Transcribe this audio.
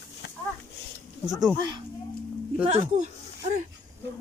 Ano to? Di ba ako? Aray.